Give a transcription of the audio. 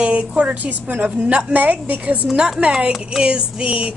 A quarter teaspoon of nutmeg, because nutmeg is the